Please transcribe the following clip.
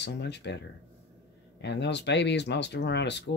So much better. And those babies, most of them are out of school.